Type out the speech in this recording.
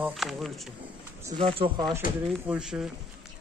Rahatlığı üçün. Sizdən çox xahiş edirik bu işi.